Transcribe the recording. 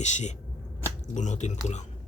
AC. Bunutin ko lang.